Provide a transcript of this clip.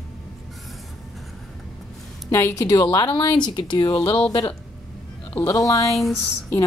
Now you could do a lot of lines, you could do a little bit, little lines,